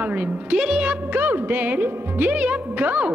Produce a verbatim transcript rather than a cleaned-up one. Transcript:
Hollering, "Giddy up, go, Daddy! Giddy up, go!"